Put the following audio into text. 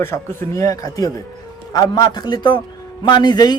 সব কিছু নিয়ে খাতে হবে। আর মা থাকলে তো মা নিজেই।